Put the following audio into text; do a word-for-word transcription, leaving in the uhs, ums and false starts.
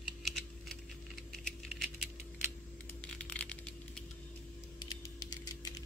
(no speech)